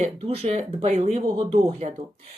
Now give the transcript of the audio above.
Дуже дбайливого догляду.